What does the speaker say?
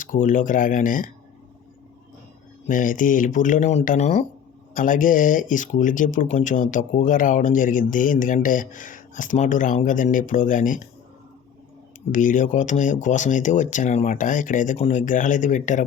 స్కూల్లోకి రాగానే మేమైతే ఏలుపూరులోనే ఉంటాను. అలాగే ఈ స్కూల్కి ఇప్పుడు కొంచెం తక్కువగా రావడం జరిగిద్ది, ఎందుకంటే అస్తమాటు రాము కదండి ఎప్పుడో కానీ. వీడియో కోసం అయితే వచ్చానమాట. ఇక్కడైతే కొన్ని విగ్రహాలు అయితే పెట్టారు.